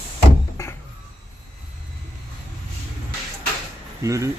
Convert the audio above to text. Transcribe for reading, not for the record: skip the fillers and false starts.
ഇന്നൊരു